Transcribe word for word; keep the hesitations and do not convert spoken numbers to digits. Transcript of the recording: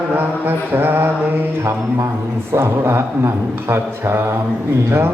นังคัจฉามิ ธัมมังสรณังคัจฉามิ